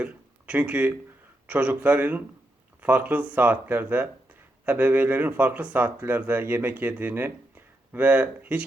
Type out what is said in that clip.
Çünkü çocukların farklı saatlerde, ebeveynlerin farklı saatlerde yemek yediğini ve hiç